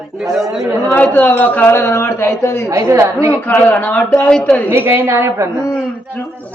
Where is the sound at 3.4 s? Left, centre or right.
Left.